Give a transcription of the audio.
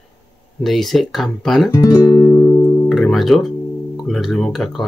Donde dice campana, re mayor, con el ritmo que acabo.